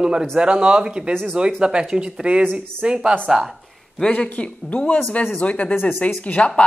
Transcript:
Número de 0 a 9, que vezes 8 dá pertinho de 13, sem passar. Veja que 2 vezes 8 é 16, que já